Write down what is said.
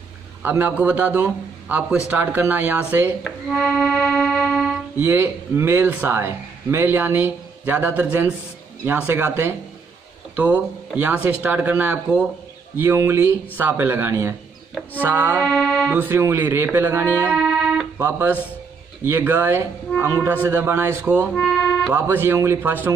अब मैं आपको बता दूं, आपको स्टार्ट करना है यहाँ से। ये मेल सा है, मेल यानी ज़्यादातर जेंट्स यहाँ से गाते हैं, तो यहाँ से स्टार्ट करना है आपको। ये उंगली सा पे लगानी है, सा, दूसरी उंगली रे पे लगानी है, वापस ये ग है, अंगूठा से दबाना है इसको, वापस ये उंगली फर्स्ट।